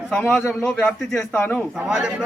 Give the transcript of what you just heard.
సమాజంలో వ్యాప్తి చేస్తాను. సమాజంలో.